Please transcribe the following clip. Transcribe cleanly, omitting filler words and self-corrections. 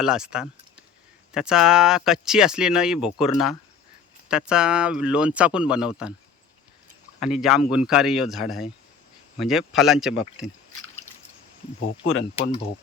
असतात. त्याचा कच्ची असली ना ही भोकूरना, त्याचा लोणचा पण बनवतात आणि जाम गुणकारी यो झाड आहे, म्हणजे फलांच्या बाबतीत भोकुरण पण.